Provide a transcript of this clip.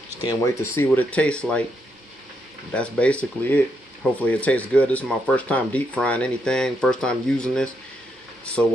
Just can't wait to see what it tastes like. That's basically it. Hopefully it tastes good. This is my first time deep frying anything, first time using this. So.